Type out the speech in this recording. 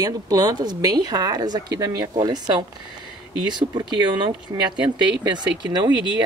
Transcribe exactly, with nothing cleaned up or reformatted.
Plantas bem raras aqui da minha coleção. Isso porque eu não me atentei, pensei que não iria.